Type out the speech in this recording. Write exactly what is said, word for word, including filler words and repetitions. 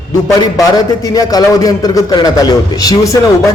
दुपारी बारा ते तीन या कालावधी अंतर्गत करण्यात आले होते. शिवसेना उबाठा.